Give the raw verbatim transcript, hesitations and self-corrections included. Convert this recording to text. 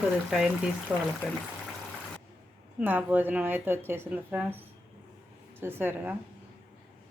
కొద్దిగా టైం తీసుకోవాలి ఫ్రెండ్స్. నా భోజనం అయితే వచ్చేసింది ఫ్రెండ్స్, చూసారుగా.